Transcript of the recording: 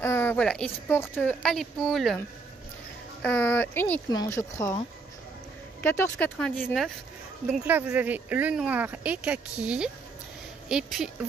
Voilà, il se porte à l'épaule uniquement, je crois. 14,99. Donc là, vous avez le noir et kaki. Et puis,